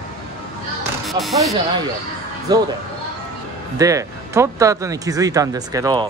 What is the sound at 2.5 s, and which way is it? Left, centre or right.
Speech, centre.